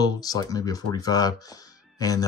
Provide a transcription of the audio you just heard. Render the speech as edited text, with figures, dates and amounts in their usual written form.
It's like maybe a 45. And